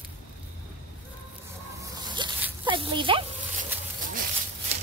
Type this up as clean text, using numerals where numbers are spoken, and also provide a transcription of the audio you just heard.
Pudge, leave it.